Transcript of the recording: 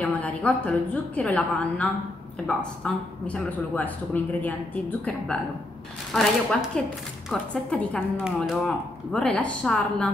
Abbiamo la ricotta, lo zucchero e la panna e basta, mi sembra solo questo come ingredienti, zucchero a velo. Ora io qualche scorzetta di cannolo vorrei lasciarla.